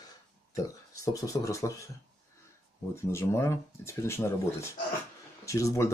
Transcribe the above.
Так, стоп, стоп, стоп, расслабься. Вот, нажимаю. И теперь начинаю работать. Через боль.